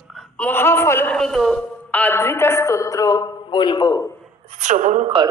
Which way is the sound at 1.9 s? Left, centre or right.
Left.